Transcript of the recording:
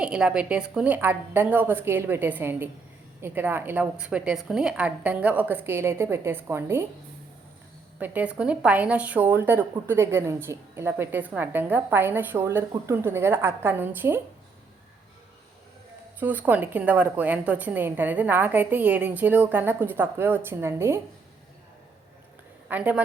ఇలా పెట్టేసుకుని అడ్డంగా ఒక స్కేల్ పెట్టేసేయండి. ఇక్కడ ఇలా ఉక్స్ పెట్టేసుకుని అడ్డంగా ఒక స్కేల్ అయితే పెట్టేసుకోండి. పెట్టేసుకుని పైన షోల్డర్ కుట్టు దగ్గర నుంచి ఇలా పెట్టేసుకుని అడ్డంగా పైన షోల్డర్ కుట్టు ఉంటుంది కదా, అక్కడ నుంచి చూసుకోండి కింద వరకు ఎంత వచ్చింది ఏంటనేది. నాకైతే 7 ఇంచులు కన్నా కొంచెం తక్కువే వచ్చిందండి. అంటే మనం